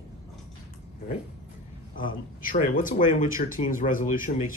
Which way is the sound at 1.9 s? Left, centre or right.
Left.